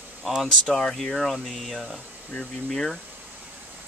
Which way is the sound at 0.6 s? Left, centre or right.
Centre.